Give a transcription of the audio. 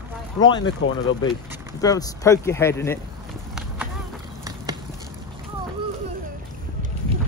Right in the corner they'll be. You'll be able to poke your head in it.